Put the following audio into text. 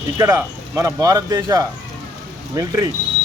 ఇక్కడ మన భారతదేశ మిలిటరీ.